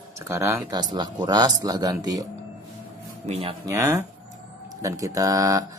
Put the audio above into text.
Sekarang kita setelah kuras, setelah ganti minyaknya, dan kita